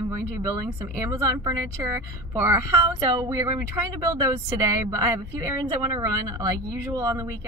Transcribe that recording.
I'm going to be building some Amazon furniture for our house. So we are going to be trying to build those today, but I have a few errands I want to run like usual on the weekend.